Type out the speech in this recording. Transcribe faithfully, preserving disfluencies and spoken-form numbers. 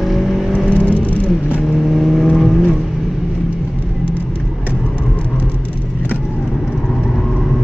(no speech)